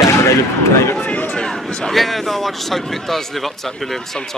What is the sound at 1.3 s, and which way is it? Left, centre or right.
A man's voice, centre.